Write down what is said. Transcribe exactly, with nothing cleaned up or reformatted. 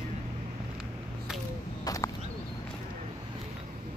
So uh, I was for sure.